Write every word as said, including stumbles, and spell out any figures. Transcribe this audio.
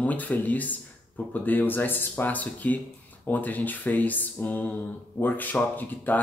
Muito feliz por poder usar esse espaço aqui. Ontem a gente fez um workshop de guitarra.